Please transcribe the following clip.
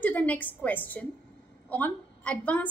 To the next question on advanced.